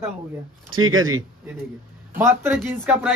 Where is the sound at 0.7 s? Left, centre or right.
Right.